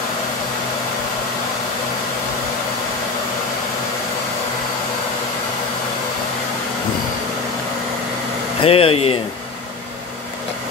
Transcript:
Hell yeah.